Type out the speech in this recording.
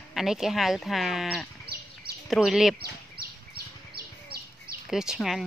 អានេះគេហៅថាត្រួយលៀបគឺឆ្ងាញ់។